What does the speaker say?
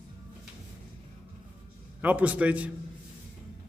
Опустить.